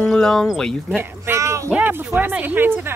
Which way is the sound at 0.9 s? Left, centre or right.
Right.